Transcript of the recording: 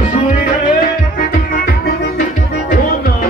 Swing aí.